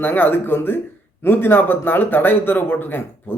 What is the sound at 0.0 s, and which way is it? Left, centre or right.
Speech, left.